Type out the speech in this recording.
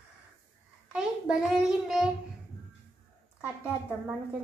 అయ్యి భలే వెలిగిందే. కట్టేద్దాం మనకి.